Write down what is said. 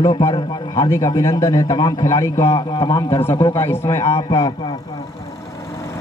पर हार्दिक अभिनंदन है तमाम खिलाड़ी का, तमाम दर्शकों का। इसमें आप।